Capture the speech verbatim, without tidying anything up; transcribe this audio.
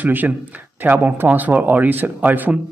Solution. Tap on transfer or reset iPhone.